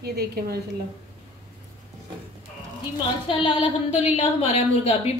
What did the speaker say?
ये देखिए माशाल्लाह जी, माशाल्लाह अल्हम्दुलिल्लाह हमारा मुर्गाबी।